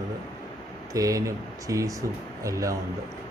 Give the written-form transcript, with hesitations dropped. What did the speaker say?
തേനും ചീസും എല്ലാം ഉണ്ട്.